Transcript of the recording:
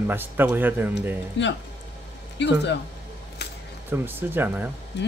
맛있다고 해야 되는데 그냥 익었어요. 좀 쓰지 않아요?